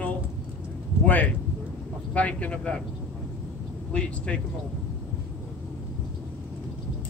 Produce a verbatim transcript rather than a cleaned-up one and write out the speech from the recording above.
Way of thanking a veteran. Please take a moment.